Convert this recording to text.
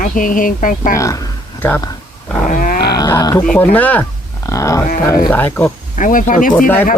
เอาเฮงเฮงปังปัง ครับ ญาติทุกคนนะ ทางสายก็ เอาไว้พร FC หน่อยครับ